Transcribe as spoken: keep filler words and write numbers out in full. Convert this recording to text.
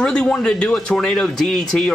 Really wanted to do a Tornado D D T.